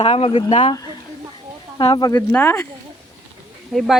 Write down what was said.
Ha, pagod na? Ha, pagod na? Bye bye.